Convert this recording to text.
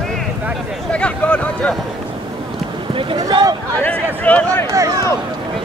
Back there. Keep going, Hunter. Making the rope.